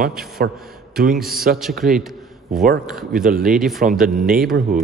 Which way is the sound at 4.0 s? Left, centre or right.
Right.